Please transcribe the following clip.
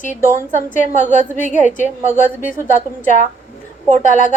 2 चमचे मगजबी घ्यायचे. मगजबी सुद्धा तुमच्या पोटाला.